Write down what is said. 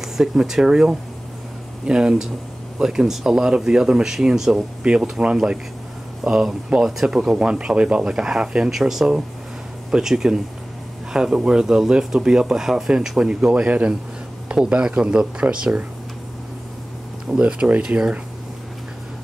Thick material, and like in a lot of the other machines, they'll be able to run like, well, a typical one probably about like a half inch or so, but you can have it where the lift will be up a half inch when you go ahead and pull back on the presser lift right here.